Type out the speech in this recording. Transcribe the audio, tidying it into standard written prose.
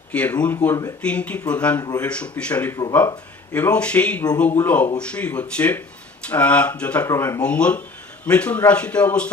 কে rule করবে। তিনটি প্রধান গ্রহের শক্তিশালী প্রভাব এবং সেই গ্রহগুলো অবশ্যই হচ্ছে যথাক্রমে মঙ্গল মিথুন রাশিতে অবস্থান।